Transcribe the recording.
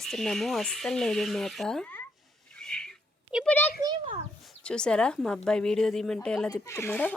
ఇస్తున్నాము, అస్సలు లేదు మేత. చూసారా మా అబ్బాయి వీడియో తీయమంటే ఎలా తిప్పుతున్నాడో.